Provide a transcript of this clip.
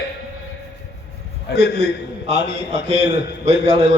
घेतली आणि अखेर बैलगाडा.